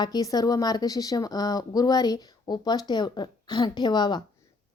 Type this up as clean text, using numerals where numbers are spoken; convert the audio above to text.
बाकी सर्व मार्गशीर्ष गुरुवारी उपवास ठेवावा.